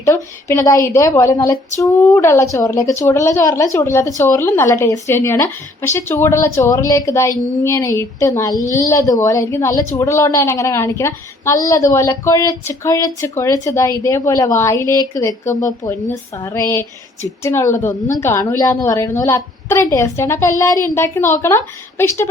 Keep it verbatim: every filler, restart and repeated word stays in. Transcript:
കിട്ടും. പിന്നെ ദാ ഇതേപോലെ നല്ല ചൂടുള്ള ചോറിലേക്ക്, ചൂടുള്ള ചോറില്ല, ചൂടില്ലാത്ത ചോറിലും നല്ല ടേസ്റ്റ് തന്നെയാണ്. പക്ഷേ ചൂടുള്ള ചോറിലേക്ക് ഇതാ ഇങ്ങനെ ഇട്ട് നല്ലതുപോലെ, എനിക്ക് നല്ല ചൂടുള്ളതുകൊണ്ട് ഞാൻ അങ്ങനെ കാണിക്കണം, നല്ലതുപോലെ കുഴച്ച് കുഴച്ച് കുഴച്ച് ഇതാ ഇതേപോലെ വായിലേക്ക് വെക്കുമ്പോൾ പൊന്ന് സാറേ, ചുറ്റിനുള്ളതൊന്നും കാണൂല എന്ന് പറയുന്ന പോലെ അത്രയും ടേസ്റ്റാണ്. അപ്പോൾ എല്ലാവരും ഉണ്ടാക്കി നോക്കണം. അപ്പോൾ ഇഷ്ടപ്പെട്ട.